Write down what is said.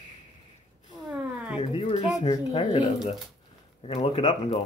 Your viewers are tired of this. They're going to look it up and go,